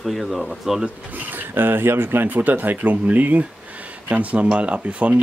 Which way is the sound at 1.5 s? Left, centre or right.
Right.